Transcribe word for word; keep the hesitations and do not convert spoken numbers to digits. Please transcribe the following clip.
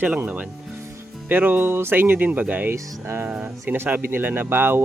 Siya lang naman. Pero sa inyo din ba guys, ah, sinasabi nila na bawal.